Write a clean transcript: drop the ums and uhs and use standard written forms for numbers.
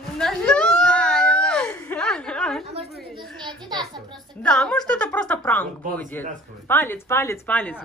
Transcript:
Даже не знаю. А может, это даже не Адидас, а просто Да, может, это просто пранк будет. Палец, палец, палец.